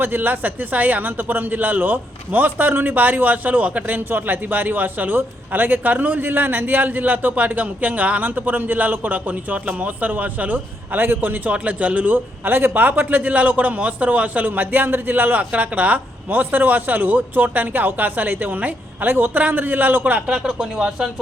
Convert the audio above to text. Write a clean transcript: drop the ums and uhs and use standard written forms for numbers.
జిల్లా, సత్యసాయి, అనంతపురం జిల్లాల్లో మోస్తారు నుండి భారీ వర్షాలు, 1-2 చోట్ల అతి భారీ వర్షాలు. అలాగే కర్నూలు జిల్లా, నంద్యాల జిల్లాతో పాటుగా ముఖ్యంగా అనంతపురం జిల్లాలో కూడా కొన్ని చోట్ల మోస్తరు వర్షాలు, అలాగే కొన్ని చోట్ల జల్లులు. అలాగే బాపట్ల జిల్లాలో కూడా మోస్తరు వర్షాలు, మధ్యాంధ్ర జిల్లాలో అక్కడక్కడ మోస్తరు వర్షాలు చూడటానికి అవకాశాలు అయితే ఉన్నాయి. అలాగే ఉత్తరాంధ్ర జిల్లాలో కూడా అక్కడక్కడ కొన్ని వర్షాలు.